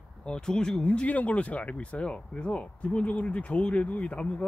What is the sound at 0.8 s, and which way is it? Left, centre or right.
Speech, left.